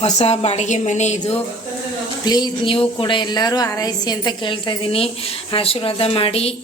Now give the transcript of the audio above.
ಹೊಸ ಬಾಡಿಗೆ ಮನೆ ಇದು. ಪ್ಲೀಸ್ ನೀವು ಕೂಡ ಎಲ್ಲರೂ ಹಾರೈಸಿ ಅಂತ ಕೇಳ್ತಾ ಇದ್ದೀನಿ. ಆಶೀರ್ವಾದ ಮಾಡಿ.